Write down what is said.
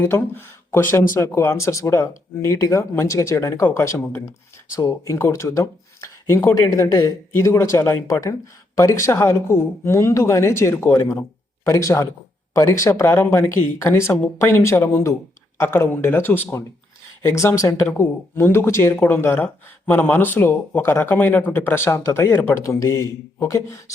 క్వశ్చన్స్కు answers కూడా నీట్గా మంచిగా చేయడానికి అవకాశం ఉంటుంది. సో ఇంకోటి చూద్దాం. ఇంకోటి ఏంటిదంటే ఇది కూడా చాలా ఇంపార్టెంట్. పరీక్ష హాలుకు ముందుగానే చేరుకోవాలి మనం. పరీక్ష హాలుకు పరీక్ష ప్రారంభానికి కనీసం 30 నిమిషాల ముందు అక్కడ ఉండేలా చూసుకోండి. ఎగ్జామ్ సెంటర్కు ముందుకు చేరుకోవడం ద్వారా మన మనసులో ఒక రకమైనటువంటి ప్రశాంతత ఏర్పడుతుంది. ఓకే.